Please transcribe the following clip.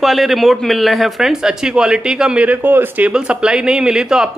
वाले रिमोट मिल रहे हैं फ्रेंड्स, अच्छी क्वालिटी का। मेरे को स्टेबल सप्लाई नहीं मिली तो आपको।